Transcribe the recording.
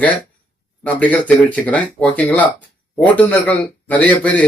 அப்படிங்கிறத தெரிவிச்சுக்கிறேன். ஓகேங்களா? ஓட்டுநர்கள் நிறைய பேர்.